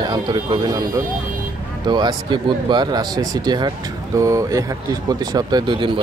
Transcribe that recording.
আন্তরিক অভিনন্দন। তো আজকে বুধবার রাজশাহী সিটি হাট। তো এই হাটটি প্রতি সপ্তাহে দুদিন।